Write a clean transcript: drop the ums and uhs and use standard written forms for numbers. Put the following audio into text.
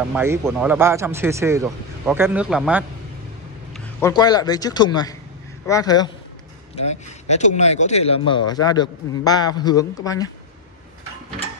Máy của nó là 300cc rồi, có két nước làm mát. Còn quay lại với chiếc thùng này, các bác thấy không? Đấy, cái thùng này có thể là mở ra được 3 hướng các bác nhé.